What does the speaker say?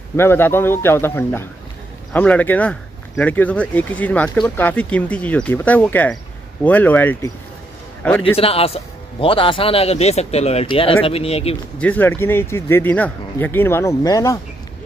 मैं बताता हूँ देखो क्या होता फंडा। हम लड़के ना लड़कियों से बस एक ही चीज़ मांगते हैं, पर काफ़ी कीमती चीज़ होती है, पता है वो क्या है? वो है लॉयल्टी। अगर जितना बहुत आसान है, अगर दे सकते हैं लॉयल्टी यार, ऐसा भी नहीं है कि जिस लड़की ने ये चीज़ दे दी ना, यकीन मानो मैं ना।